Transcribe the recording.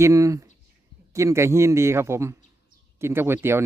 กินกับฮีนดีครับผม กินกับก๋วยเตี๋ยว